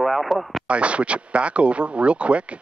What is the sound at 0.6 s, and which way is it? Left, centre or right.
Speech, right.